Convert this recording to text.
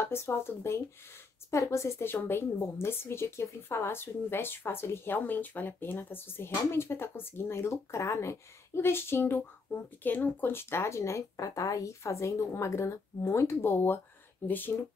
Olá pessoal, tudo bem? Espero que vocês estejam bem. Bom, nesse vídeo aqui eu vim falar se o Invest Fácil ele realmente vale a pena, tá? Se você realmente vai estar conseguindo aí lucrar, né? Investindo uma pequena quantidade, né? Pra tá aí fazendo uma grana muito boa, investindo